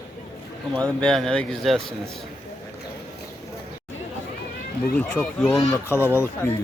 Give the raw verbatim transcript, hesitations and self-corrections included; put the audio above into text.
Umarım beğenerek izlersiniz. Bugün çok yoğun ve kalabalık bir gün.